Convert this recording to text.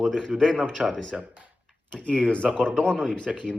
Молодих людей навчатися. І з-за кордону, і всякі.